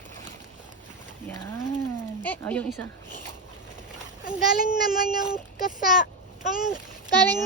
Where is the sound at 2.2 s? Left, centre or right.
Centre.